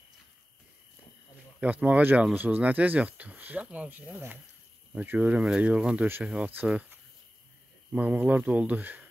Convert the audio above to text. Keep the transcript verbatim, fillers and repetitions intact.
Yatmağa gəlmisiniz, nə tez yatdınız? Yatmamışıq hələ. Görürəm elə, yorğan döşək açıq. Mığmığlar doldu.